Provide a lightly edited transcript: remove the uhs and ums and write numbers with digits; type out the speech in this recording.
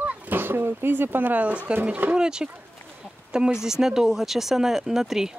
Все, Лизе понравилось кормить курочек. Это мы здесь надолго, часа на 3.